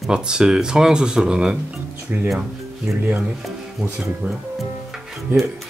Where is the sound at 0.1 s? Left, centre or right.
Centre.